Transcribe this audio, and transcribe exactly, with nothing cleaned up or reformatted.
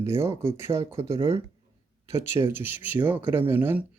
그 큐알 코드를 터치해 주십시오. 그러면은